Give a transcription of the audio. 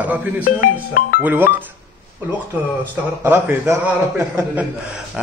La finition هي الصح. والوقت؟ الوقت استغرق. Rapide. Rapide الحمد لله.